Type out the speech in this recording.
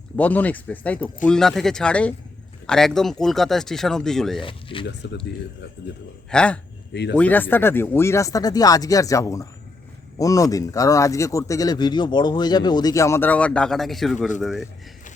বন্ধন express, তাই তো? খুলনা থেকে ছাড়ে আর একদম কলকাতা স্টেশন অবধি চলে যায়। এই রাস্তাটা দিয়ে যেতে পারো। হ্যাঁ, ওই রাস্তাটা দিয়ে আজকে আর যাবো না, অন্য দিন, কারণ আজকে করতে গেলে ভিডিও বড় হয়ে যাবে, ওদিকে আমাদের আবার ডাকাডাকি শুরু করে দেবে।